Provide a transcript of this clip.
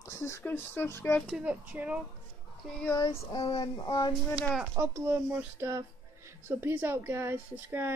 Subscribe to that channel, you guys, and I'm gonna upload more stuff. So peace out, guys. Subscribe.